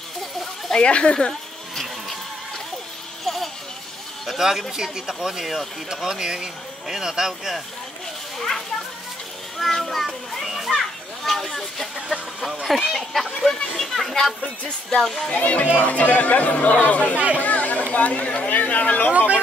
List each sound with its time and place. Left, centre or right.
0.7 s speech: left
4.3 s speech: centre
5.9 s speech: centre
8.4 s speech: centre
10.4 s children playing: centre
11.2 s speech: centre
15.3 s speech: left
17.4 s a sound: left
17.9 s speech: left
19.1 s speech: right